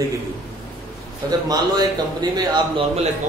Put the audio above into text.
के लिए। अगर मान लो एक कंपनी में आप नॉर्मल अकाउंट।